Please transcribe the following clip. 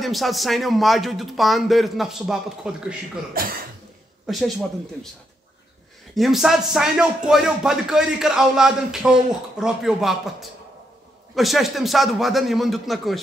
ییٚمہِ ساتہٕ سانیو ماجو دیُت پان دٲرِتھ نفسہٕ باپتھ، خودکشی کٔرٕکھ، أسۍ ٲسۍ ودان تَمہِ ساتہٕ۔ ییٚمہِ ساتہٕ سانیو کوریو بدکٲری کٔر، اولادن کھیووُکھ رۄپیو باپتھ، أسۍ ٲسۍ تَمہِ ساتہٕ ودان، یِمن دیُت نہ کٲنٛسہِ۔